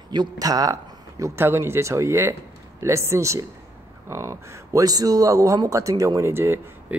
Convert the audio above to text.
육탁은 이제 저희의 레슨실. 월수하고 화목 같은 경우는 이제